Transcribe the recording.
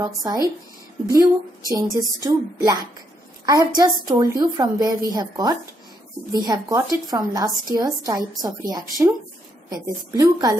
Blue changes to black. I have just told you from where we have got. We have got it from last year's types of reaction, where this blue color.